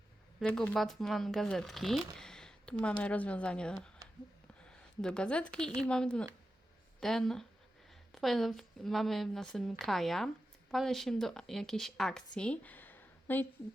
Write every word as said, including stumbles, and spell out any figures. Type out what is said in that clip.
Lego Batman gazetki. Tu mamy rozwiązanie do gazetki i mamy ten, ten twoje, mamy w następnym Kaja. Palę się do jakiejś akcji. No i